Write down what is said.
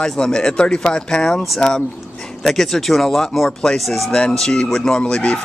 Size limit at 35 pounds, that gets her to in a lot more places than she would normally be.